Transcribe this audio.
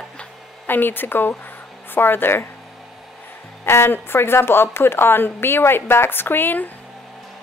I need to go farther. And for example, I'll put on be right back screen.